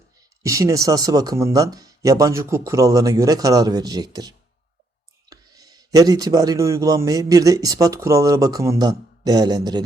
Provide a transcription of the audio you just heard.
işin esası bakımından yabancı hukuk kurallarına göre karar verecektir. Yer itibariyle uygulanmayı bir de ispat kuralları bakımından değerlendirelim.